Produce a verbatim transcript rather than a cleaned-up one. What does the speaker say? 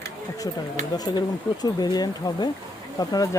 একশো টাকা করে। দর্শক, এরকম প্রচুর ভেরিয়েন্ট হবে, তো আপনারা।